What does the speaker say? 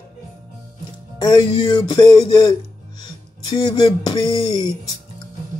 And you played it to the beat.